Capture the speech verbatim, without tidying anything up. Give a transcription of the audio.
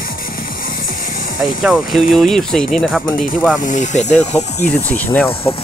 ไอ้เจ้า คิว ยู ยี่สิบสี่ นี้นะครับ มันดีที่ว่ามันมี fader ครบ ยี่สิบสี่ Channel ครบ